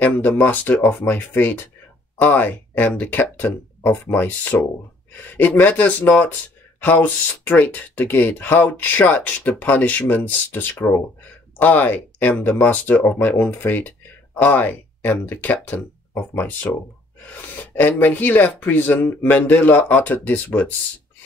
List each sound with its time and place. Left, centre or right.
0.0 s speech: left